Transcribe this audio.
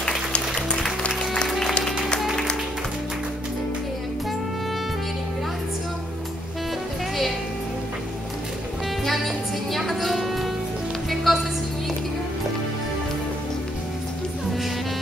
Perché vi ringrazio perché mi hanno insegnato che cosa significa.